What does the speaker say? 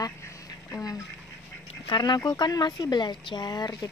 Karena aku kan masih belajar,